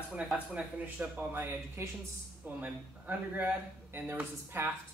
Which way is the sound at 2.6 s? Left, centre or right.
Right.